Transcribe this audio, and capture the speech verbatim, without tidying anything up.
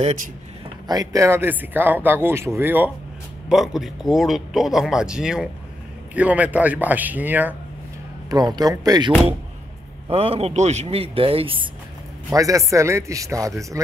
A interna desse carro dá gosto ver, ó. Banco de couro, todo arrumadinho, quilometragem baixinha. Pronto, é um Peugeot ano dois mil e dez, mas excelente estado.